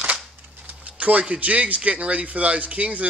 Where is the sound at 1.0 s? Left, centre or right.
Right.